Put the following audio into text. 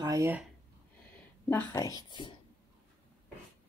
Reihe nach rechts.